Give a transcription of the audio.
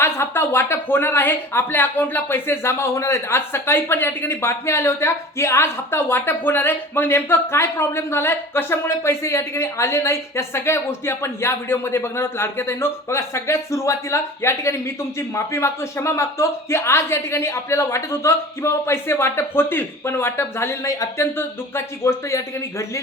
आज हप्ता वाटप होणार आहे, आपल्या अकाउंटला पैसे जमा होणार आहेत. आज सकाळी पण या ठिकाणी बातमी आल्या होत्या की आज हप्ता वाटप होणार आहे. मग नेमकं काय प्रॉब्लेम झालाय, कशामुळे पैसे या ठिकाणी आले नाही, या सगळ्या गोष्टी आपण या व्हिडिओमध्ये बघणार आहोत. लाडक्या ताईंनो, बघा, सगळ्यात सुरुवातीला या ठिकाणी मी तुमची माफी मागतो, क्षमा मागतो की आज या ठिकाणी आपल्याला वाटत होतं की बाबा पैसे वाटप होतील, पण वाटप झालेलं नाही. अत्यंत दुःखाची गोष्ट या ठिकाणी घडलेली.